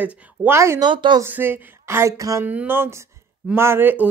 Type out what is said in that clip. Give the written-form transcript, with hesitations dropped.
Why e no talk say, "I cannot marry"?